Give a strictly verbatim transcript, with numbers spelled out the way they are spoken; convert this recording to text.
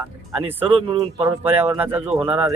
आणि सर्व मिळून पर- पर्यावरणाचा जो होणारा.